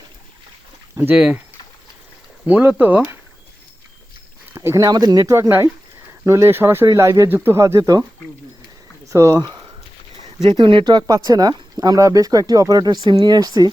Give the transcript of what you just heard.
যে মূলত এখানে আমাদের নেটওয়ার্ক নাই, নইলে সরাসরি লাইভে যুক্ত হওয়া যেত। সো যেহেতু নেটওয়ার্ক পাচ্ছে না, আমরা বেশ কয়েকটি অপারেটর সিম নিয়ে এসেছি।